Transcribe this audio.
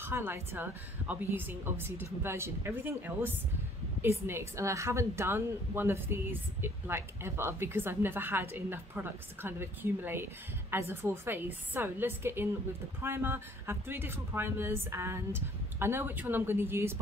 Highlighter, I'll be using obviously a different version. Everything else is NYX, and I haven't done one of these like ever because I've never had enough products to kind of accumulate as a full face. So let's get in with the primer. I have three different primers and I know which one I'm going to use, but